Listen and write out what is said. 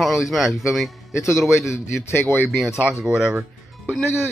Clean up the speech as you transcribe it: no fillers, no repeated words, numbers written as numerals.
Only Smash, you feel me? They took it away to take away being toxic or whatever. But nigga,